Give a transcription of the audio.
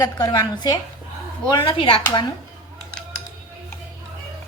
કરવાનું છે, ગોળ નથી રાખવાનું.